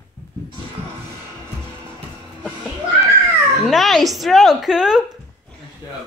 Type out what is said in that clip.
Nice throw, Coop. Nice job.